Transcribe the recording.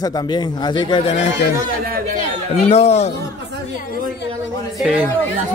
También, así que tenés que... No. Sí.